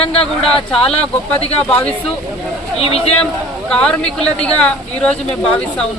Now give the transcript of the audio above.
కూడా చాలా గొప్పదిగా భావిస్తూ ఈ విజయం కార్మికులదిగా ఈరోజు మేము భావిస్తా ఉన్నాం.